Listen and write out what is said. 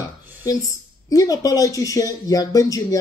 Więc nie napalajcie się, jak będzie miał.